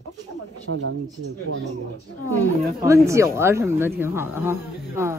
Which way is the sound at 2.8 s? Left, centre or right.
Centre.